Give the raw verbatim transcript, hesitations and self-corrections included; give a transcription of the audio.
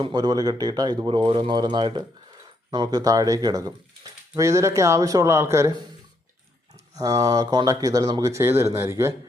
ഒരുപോലെ കെട്ടിയിട്ടാൽ ഇതുപോലെ ഓരോന്നോരോന്നായിട്ട് നമുക്ക് താഴേക്ക് കിടക്കും. അപ്പോൾ ഇതിലൊക്കെ ആവശ്യമുള്ള ആൾക്കാർ കോണ്ടാക്ട് ചെയ്താൽ നമുക്ക് ചെയ്തു തരുന്നതായിരിക്കുമേ.